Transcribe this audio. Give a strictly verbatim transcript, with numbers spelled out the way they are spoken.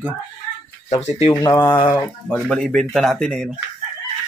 Tapos ito yung uh, mali ibenta natin eh, no?